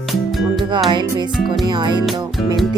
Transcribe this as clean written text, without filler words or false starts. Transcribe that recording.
ముందుగా ఆయిల్ వేసుకొని ఆయిల్లో మెంతి.